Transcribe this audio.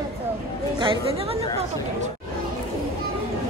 Kahit ganyan ka nagpapapicture.